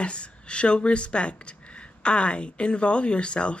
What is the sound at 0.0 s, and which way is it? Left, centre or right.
Speech, left.